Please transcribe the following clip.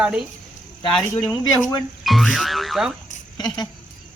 ગાડી. તારી જોડે હું બેહું ને? ચમ?